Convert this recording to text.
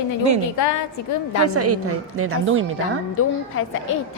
있는 여기가 지금 84A 타입. 네, 남동입니다. 남동 84A.